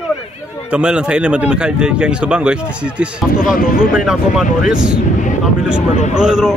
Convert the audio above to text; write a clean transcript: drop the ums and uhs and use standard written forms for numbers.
Το μέλλον θα είναι με τον Μιχάλη Ντελιγιάννη στον πάγκο, έχετε συζητήσει; Αυτό θα το δούμε, είναι ακόμα νωρίς. Θα μιλήσουμε με τον πρόεδρο.